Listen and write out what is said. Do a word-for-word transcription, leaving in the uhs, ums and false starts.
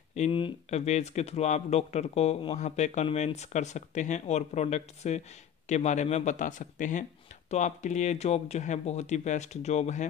इन veg के through आप doctor को वहाँ पे कन्विंस कर सकते हैं और प्रोडक्ट्स के बारे में बता सकते हैं। तो आपके लिए जॉब जो है बहुत ही बेस्ट जॉब है।